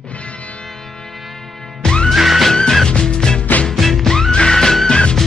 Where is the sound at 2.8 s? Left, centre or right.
Left.